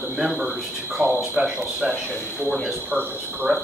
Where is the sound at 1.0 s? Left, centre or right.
Right.